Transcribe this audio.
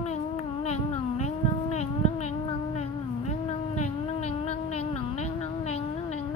แหน่งหน่องแหน่งหน่องแหน่งหน่องแหน่งหน่องแหน่งหน่องแหน่งหน่องแหน่งหน่องแหน่งหน่องแหน่งหน่องแหน่งหน่องแหน่งหน่องแหน่ง